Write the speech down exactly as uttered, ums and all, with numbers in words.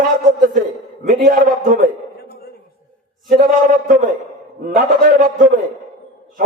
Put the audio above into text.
করতেছে মিডিয়ার মাধ্যমে, সিনেমার মাধ্যমে, নাটকের মাধ্যমে।